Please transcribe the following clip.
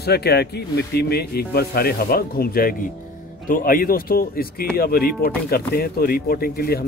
दूसरा क्या है कि मिट्टी में एक बार सारे हवा घूम जाएगी। तो आइए दोस्तों इसकी अब रिपोर्टिंग करते हैं। तो रिपोर्टिंग के लिए हम।